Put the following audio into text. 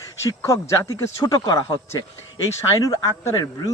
শিক্ষক জাতিকে ছোট করা হচ্ছে। এই শাইনুর আক্তারের।